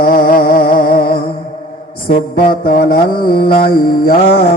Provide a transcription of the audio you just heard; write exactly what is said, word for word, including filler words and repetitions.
সুব্বাতালাল্লাইয়া।